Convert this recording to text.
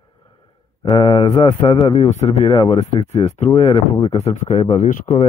Za sada mi u Srbiji nemamo restrikcije struje, Republika Srpska ima viškove.